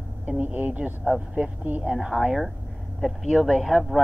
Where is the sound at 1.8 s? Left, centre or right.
Centre.